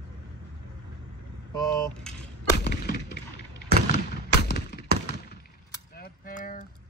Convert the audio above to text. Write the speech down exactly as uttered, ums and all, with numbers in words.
Pull. Dead pair.